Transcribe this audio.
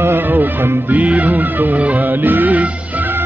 وقنديل وطوالي.